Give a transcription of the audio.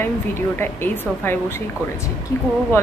Time ভিডিওটা এই সোফায় বসেই করেছি। কি করবো বলো?